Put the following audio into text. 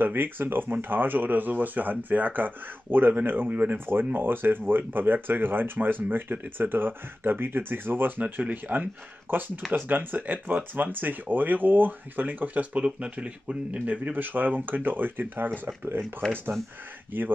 Unterwegs sind auf Montage oder sowas für Handwerker oder wenn ihr irgendwie bei den Freunden mal aushelfen wollt, ein paar Werkzeuge reinschmeißen möchtet etc. Da bietet sich sowas natürlich an. Kosten tut das Ganze etwa 20 Euro. Ich verlinke euch das Produkt natürlich unten in der Videobeschreibung. Könnt ihr euch den tagesaktuellen Preis dann jeweils